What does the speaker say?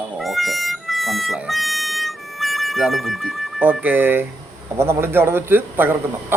Okay, മനസ്സിലായോ? ഇതാണ് ബുദ്ധി. ഓക്കെ, അപ്പോൾ നമ്മളിത് അവിടെ വെച്ച് തകർക്കുന്നു.